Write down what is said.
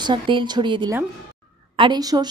তেল ছড়িয়ে দিলাম। আর এই সরষে।